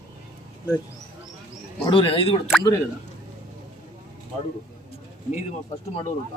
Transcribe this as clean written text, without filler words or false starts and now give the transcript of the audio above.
మడూరేనా? ఇది కూడా తొండూరే కదా? మడూరు. మీది ఫస్ట్ మడూరు.